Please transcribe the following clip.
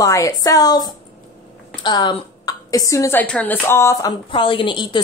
By itself. As soon as I turn this off, I'm probably going to eat this.